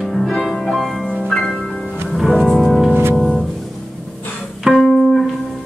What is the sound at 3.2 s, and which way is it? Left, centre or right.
Music, centre.